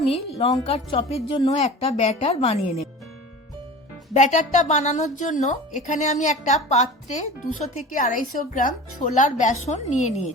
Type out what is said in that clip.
আমি লঙ্কার চপের জন্য একটা ব্যাটার বানিয়ে নেব। ব্যাটারটা বানানোর জন্য এখানে আমি একটা পাত্রে 200 থেকে 250 গ্রাম ছোলার বেসন নিয়ে নিয়েছি।